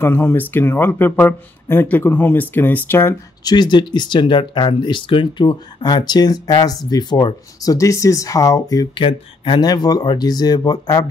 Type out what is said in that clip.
On home screen and wallpaper, and click on home screen and style, choose that standard, and it's going to change as before. So this is how you can enable or disable app.